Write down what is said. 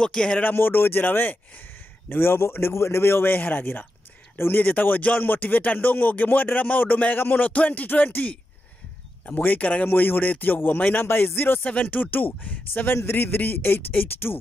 Ũkĩeherera mũndũ njĩra we nĩwe weheragĩra. Rĩu niĩ njĩtagwo John Motivator Ndũng'ũ, ngĩmwendera maũndũ mega mũno 2020 na mũgĩikarage mwĩihũrĩtie ũguo. My number is 0722 733 882.